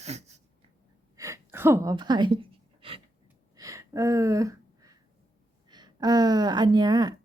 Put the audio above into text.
ขออภัย เออ อันเนี้ย